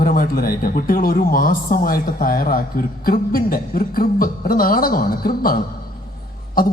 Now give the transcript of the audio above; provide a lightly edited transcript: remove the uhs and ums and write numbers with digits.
മനോഹരമായിട്ടുള്ളൊരു item. കുട്ടികൾ ഒരു മാസമായിട്ട് തയ്യാറാക്കിയ ഒരു ക്രിബ്, ഒരു നാടകമാണ്, ക്രിബാണ്. അത്.